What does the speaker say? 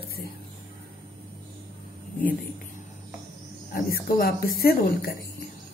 ये देखिए, अब इसको वापस से रोल करेंगे।